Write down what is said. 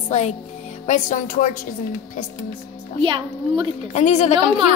Like redstone torches and pistons and stuff. Yeah, look at this. And these are the